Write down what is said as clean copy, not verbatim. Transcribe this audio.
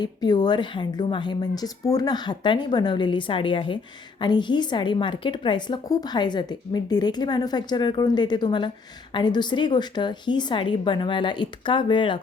Pure handloom आहे, म्हणजेच पूर्ण हाताने बनवलेली साडी आहे आणि ही साडी मार्केट प्राईसला खूप हाय जाते. मी डिरेक्टली मॅन्युफॅक्चररकडून देते तुम्हाला. आणि दुसरी गोष्ट, ही साडी बनवायला इतका वेळ लागतो.